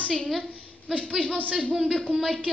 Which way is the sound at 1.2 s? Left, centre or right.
Left.